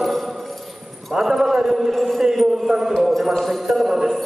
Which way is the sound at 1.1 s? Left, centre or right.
Centre.